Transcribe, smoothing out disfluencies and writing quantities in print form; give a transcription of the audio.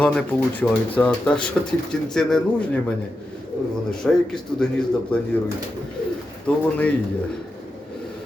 Не виходить. А те, що ті птінці не нужні мені, вони ще якісь тут гнізда планують, то вони і є.